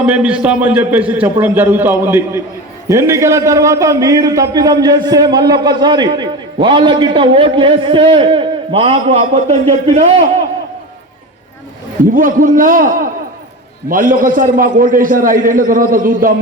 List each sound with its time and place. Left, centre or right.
0.0 s a man's voice: centre; by 10.2 s right
12.1 s a man's voice: right